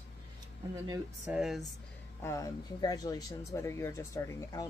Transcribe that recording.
And the note says, congratulations, whether you are just starting out